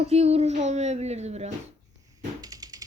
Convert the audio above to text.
Çok iyi vuruş olmayabilirdi biraz.